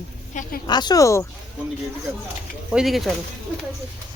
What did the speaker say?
আসো, ওইদিকে চলো।